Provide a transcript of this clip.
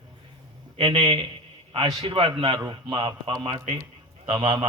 એને આશીર્વાદના રૂપમાં આપવા માટે તમામ.